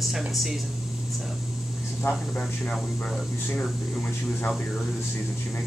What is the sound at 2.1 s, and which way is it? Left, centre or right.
Speech, left.